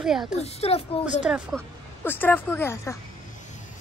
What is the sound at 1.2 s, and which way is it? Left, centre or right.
Speech, centre.